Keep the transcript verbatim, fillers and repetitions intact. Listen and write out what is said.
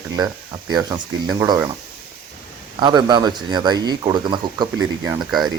അത്യാവശ്യം സ്കില്ലും കൂടെ വേണം. അതെന്താണെന്ന് വെച്ച് കഴിഞ്ഞാൽ, ഈ കൊടുക്കുന്ന ഹുക്കപ്പിലിരിക്കുകയാണ് കാര്യം.